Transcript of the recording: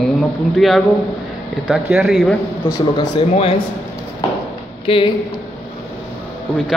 1 punto y algo, está aquí arriba. Entonces lo que hacemos es que ubicamos.